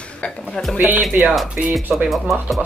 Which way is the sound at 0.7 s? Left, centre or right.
Right.